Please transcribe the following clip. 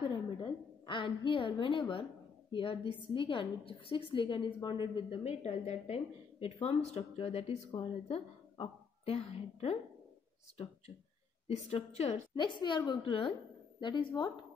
Pyramidal, and here whenever here this ligand, which six ligand is bonded with the metal, that time it forms structure that is called as the octahedral structure. This structure. Next we are going to learn that is what?